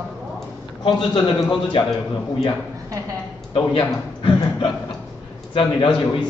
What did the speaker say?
控制真的跟控制假的有什么不一样？都一样啊。这样你了解我意思？